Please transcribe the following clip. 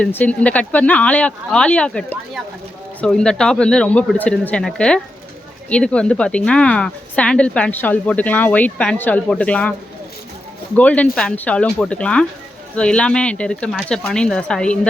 இருந்துச்சு. இந்த கட் பண்ண ஆலியா கட். ஸோ இந்த டாப் வந்து ரொம்ப பிடிச்சிருந்துச்சு எனக்கு. இதுக்கு வந்து பார்த்திங்கன்னா சாண்டில் பேண்ட் ஷால் போட்டுக்கலாம், white pant shawl போட்டுக்கலாம், கோல்டன் பேண்ட் ஷாலும் போட்டுக்கலாம். ஸோ எல்லாமே என்கிட்ட இருக்க மேட்சப் பண்ணி இந்த சாரி இந்த.